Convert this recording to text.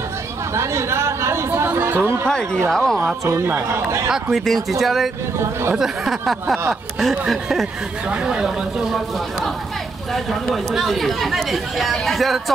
哪里呢？哪里？船歹去啦，往下船来，啊，规定一只咧，船尾我们做帆船了，在船尾这里。这。